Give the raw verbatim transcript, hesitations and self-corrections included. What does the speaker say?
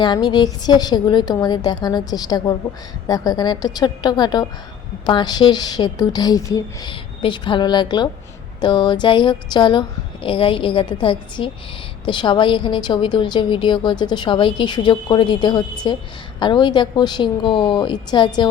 আমি দেখছি আর সেগুলোই তোমাদের দেখানোর চেষ্টা করব। দেখো এখানে একটা ছোট্টখাটো বাঁশের সেতু টাইপের, বেশ ভালো লাগলো। তো যাই হোক, চলো এগাই, এগাতে থাকছি। তো সবাই এখানে ছবি তুলছে, ভিডিও করছে, তো সবাইকেই সুযোগ করে দিতে হচ্ছে। আর ওই দেখো সিংহ, ইচ্ছা আছে।